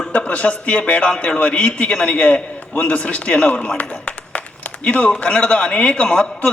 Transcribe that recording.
ದೊಡ್ಡ ಪ್ರಶಸ್ತಿಯೇ ಬೇಡ ಅಂತ ಹೇಳುವ ರೀತಿಗೆ ನನಗೆ ಒಂದು ಸೃಷ್ಟಿಯನ್ನು ಅವರು ಮಾಡಿದ್ದಾರೆ. ಇದು ಕನ್ನಡದ ಅನೇಕ ಮಹತ್ವದ.